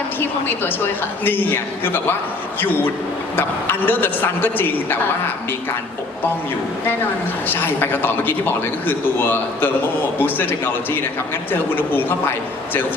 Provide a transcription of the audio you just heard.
ต็มที่เพราะมีตัวช่วยค่ะ นี่ไงคือแบบว่าอยู่แบบ under the sun ก็จริง แต่ว่ามีการปกป้องอยู่ แน่นอนค่ะ ใช่ ไปกันต่อเมื่อกี้ที่บอกเลยก็คือตัว Thermo Booster Technology นะครับ งั้นเจออุณหภูมิเข้าไปเจอ